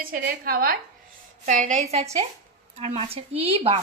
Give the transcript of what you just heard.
ছেলের খাবার fried rice আছে আর মাছের ই বাবা।